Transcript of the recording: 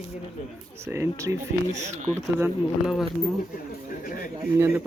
So entry fees கொடுத்து தான் நம்ம உள்ளே வரணும். இங்கேருந்து.